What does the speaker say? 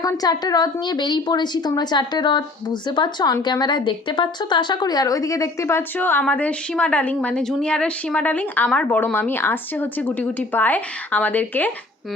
এখন চারটে রথ নিয়ে বেরিয়ে পড়েছি। তোমরা চারটে রথ বুঝতে পারছো, অন ক্যামেরায় দেখতে পাচ্ছ তো আশা করি। আর ওইদিকে দেখতে পাচ্ছ আমাদের সীমা ডালিং, মানে জুনিয়রের সীমা ডালিং, আমার বড় মামি আসছে হচ্ছে গুটি গুটি পায়ে আমাদেরকে।